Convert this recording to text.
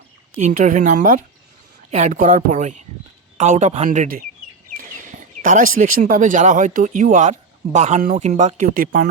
Interview number add করার পরে out of 100-এ তারাই সিলেকশন পাবে যারা হয়তো ইউআর 52 কিংবা কেউ 53।